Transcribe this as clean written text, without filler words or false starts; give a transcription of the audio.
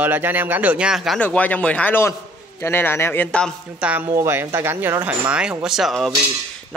Là cho anh em gắn được nha, gắn được quay trong 10 thái luôn. Cho nên là anh em yên tâm, chúng ta mua về chúng ta gắn cho nó thoải mái, không có sợ vì.